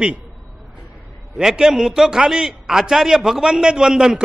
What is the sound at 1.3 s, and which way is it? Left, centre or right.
A man's voice, centre.